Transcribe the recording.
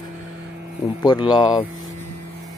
Un păr la